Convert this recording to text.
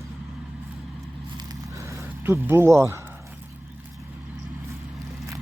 Тут була.